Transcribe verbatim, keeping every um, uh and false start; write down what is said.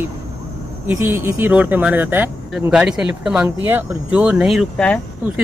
इसी इसी रोड पे माना जाता है। गाड़ी से लिफ्ट मांगती है और जो नहीं रुकता है तो उसके।